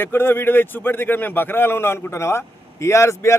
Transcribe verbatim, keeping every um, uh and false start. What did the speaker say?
ఎక్కడో వీడియో తెచ్చి చూపెడితే ఇక్కడ మేము బకరాలో ఉన్నాం అనుకుంటున్నావా? TRS BR.